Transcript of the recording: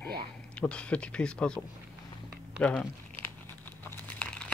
Yeah. With a 50-piece puzzle. Go ahead.